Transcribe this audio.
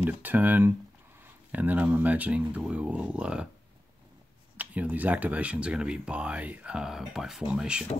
End of turn, and then I'm imagining that we will, these activations are going to be by formation.